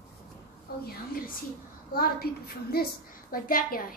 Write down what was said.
Oh yeah, I'm gonna see a lot of people from this, like that guy.